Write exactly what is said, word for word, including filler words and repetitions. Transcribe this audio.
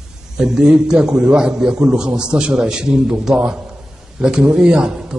قد إيه بتاكل؟ الواحد بياكل له خمستاشر عشرين ضفدعة، لكن إيه يعني؟ طب.